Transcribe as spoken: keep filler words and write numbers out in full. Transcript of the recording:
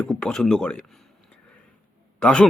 খুব পছন্দ করে। তা আসুন।